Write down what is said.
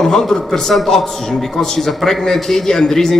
100% oxygen because she's a pregnant lady and raising.